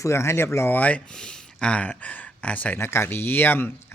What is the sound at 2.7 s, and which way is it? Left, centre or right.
Speech, left.